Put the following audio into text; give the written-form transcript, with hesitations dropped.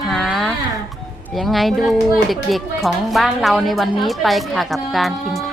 คะ ยังไงดูเด็กๆของบ้านเราในวันนี้ไปค่ะกับการกิน